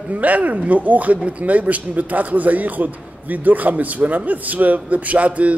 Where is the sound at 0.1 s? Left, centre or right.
Right.